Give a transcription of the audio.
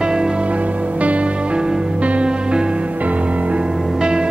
(no speech)